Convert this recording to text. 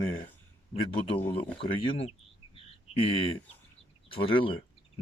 Відбудовували Україну і творили.